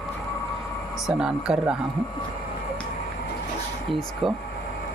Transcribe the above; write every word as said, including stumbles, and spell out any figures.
स्नान कर रहा हूँ इसको।